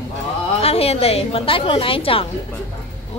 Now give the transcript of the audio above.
អត់ហ៊ានទេប៉ុន្តែខ្លួនឯងចង់។